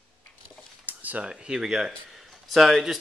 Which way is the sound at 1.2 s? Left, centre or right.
Right.